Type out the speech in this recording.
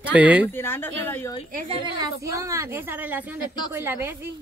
Sí. Tirándoselo yo. Esa relación de Tico y la Bessie.